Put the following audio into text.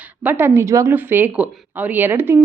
But ಅದು ನಿಜವಾಗ್ಲೂ fake. ಅವ್ರು 2 ತಿಂಗಳು.